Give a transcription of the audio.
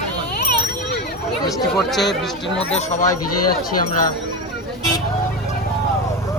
বৃষ্টি পড়ছে, বৃষ্টির মধ্যে সবাই ভিজে যাচ্ছি আমরা।